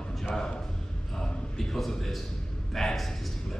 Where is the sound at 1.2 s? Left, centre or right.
Centre.